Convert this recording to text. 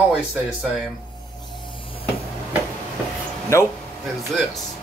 Always stay the same. Nope. Is this.